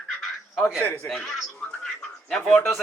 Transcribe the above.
Okay, ഞാൻ photos.